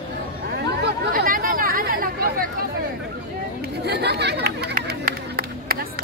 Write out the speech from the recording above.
Ala, ala, ala, ala, cover, cover.